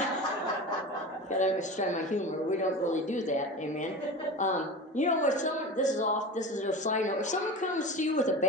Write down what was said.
Gotta understand my humor. We don't really do that, amen. You know, if someone, this is off, this is a side note. If someone comes to you with a bad